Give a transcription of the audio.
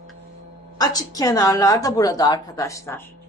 Açık kenarlar da burada arkadaşlar.